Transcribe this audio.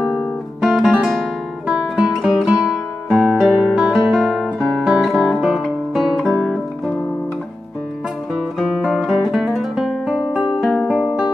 (no speech)